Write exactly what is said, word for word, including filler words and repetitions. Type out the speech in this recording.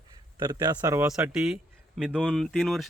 तर त्या सर्वासाठी मी दोन तीन वर्ष.